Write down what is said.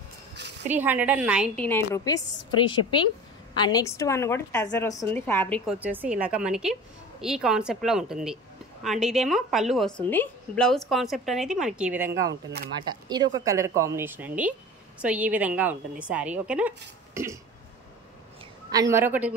399 rupees free shipping. And next one కూడా టజర్ వస్తుంది. Fabric వచ్చేసి ఇలాగ మనకి ఈ కాన్సెప్ట్లో ఉంటుంది. అండ్ ఇదేమో పళ్ళు వస్తుంది. బ్లౌజ్ కాన్సెప్ట్ అనేది మనకి ఈ విధంగా ఉంటుంది అనమాట. ఇది ఒక కలర్ కాంబినేషన్ అండి. సో ఈ విధంగా ఉంటుంది శారీ, ఓకేనా? అండ్ మరొకటి.